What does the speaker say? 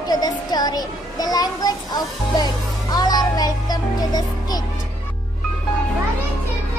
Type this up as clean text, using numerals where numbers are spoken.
To the story, The Language of Birds. All are welcome to the skit. How are you children?